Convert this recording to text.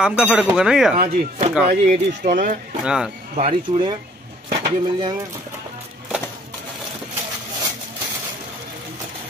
काम का फर्क होगा ना ये? हाँ जी, सबका जी एडी स्टोन है। हाँ, भारी चूड़े हैं, ये मिल जाएंगे।